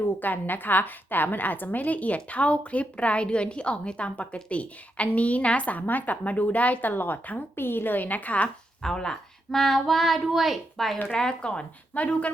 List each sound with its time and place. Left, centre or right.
0.2 s a woman's voice: left
8.8 s speech: centre
11.2 s a woman's voice: centre